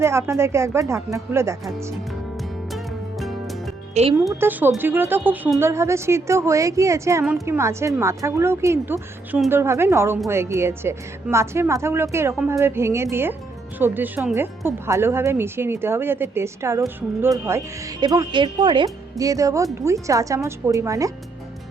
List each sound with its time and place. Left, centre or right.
0.0 s a woman's voice: centre
2.7 s music: centre
4.0 s speech: right
4.3 s a woman's voice: centre